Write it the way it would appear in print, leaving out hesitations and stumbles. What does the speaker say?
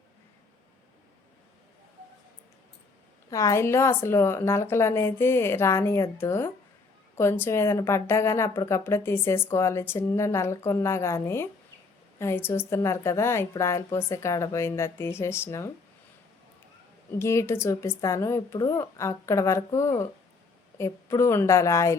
ఆయిల్లో అసలు నలకలు అనేది రానియొద్దు. కొంచెం ఏదైనా పడ్డా కానీ అప్పటికప్పుడే తీసేసుకోవాలి, చిన్న నలకున్నా కానీ. అవి చూస్తున్నారు కదా, ఇప్పుడు ఆయిల్ పోసే కాడ పోయింది, అది తీసేసినాం. గీటు చూపిస్తాను ఇప్పుడు. అక్కడ వరకు ఎప్పుడు ఉండాలి ఆయిల్.